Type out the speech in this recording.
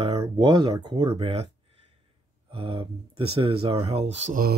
Was our quarter bath. This is our house.